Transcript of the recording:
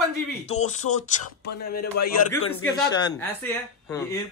GB 256 है मेरे भाई यार। गिफ्ट इसके साथ ऐसे है।